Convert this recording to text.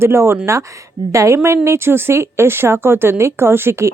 అందులో ఉన్న డైమండ్ని చూసి షాక్ అవుతుంది కౌశికి.